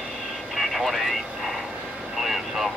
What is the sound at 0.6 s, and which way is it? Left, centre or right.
Vehicle, centre.